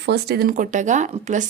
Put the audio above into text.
First ಇದನ್ನು ಕೊಟ್ಟಾಗ plus.